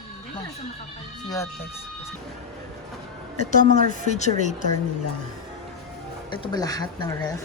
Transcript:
Siotex. Ito ang mga refrigerator nila. Ito ba lahat ng ref?